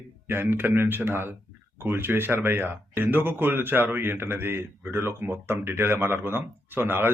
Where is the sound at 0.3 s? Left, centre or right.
Right.